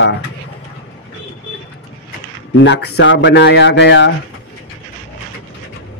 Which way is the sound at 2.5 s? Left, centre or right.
Left.